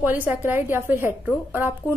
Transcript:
Polysaccharide या फिर hetero, और आपको।